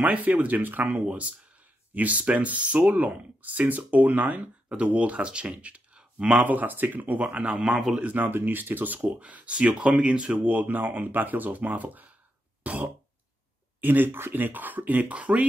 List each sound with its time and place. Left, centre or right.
0.0 s speech: right
1.0 s speech: right
6.4 s speech: right
7.6 s a man's voice: centre
8.0 s speech: right
12.6 s throat clearing: right
13.7 s speech: right